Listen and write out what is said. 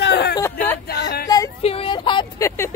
That period happened.